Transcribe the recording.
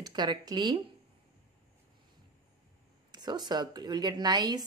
It correctly. So circle, you will get nice.